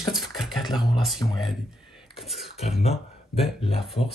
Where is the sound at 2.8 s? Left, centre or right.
Centre.